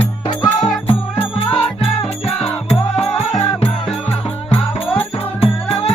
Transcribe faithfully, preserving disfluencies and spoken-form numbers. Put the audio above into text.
ગોકુળમાં ટમચા મોર મળવા આવો.